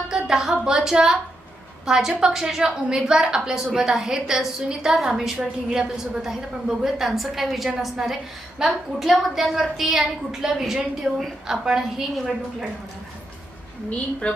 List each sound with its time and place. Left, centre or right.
0.1 s a woman's voice: centre
14.2 s a woman's voice: left